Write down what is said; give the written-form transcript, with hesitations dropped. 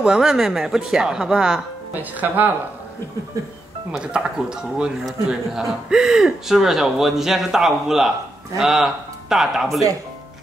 闻闻妹妹，不舔，好不好？害怕了，妈个大狗头，你说追着他，是不是小吴？你现在是大乌了啊，大 W。